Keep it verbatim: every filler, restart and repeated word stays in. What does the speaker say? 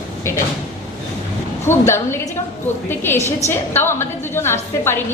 এটাই খুব দারুণ লেগেছে, কারণ প্রত্যেকে এসেছে, তাও আমাদের দুজন আসতে পারিনি।